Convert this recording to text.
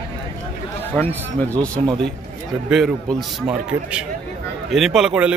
Friends, మీరు చూస్తున్నది Pebbair bulls market. ఎన్ని పళ్ళ కోడలు?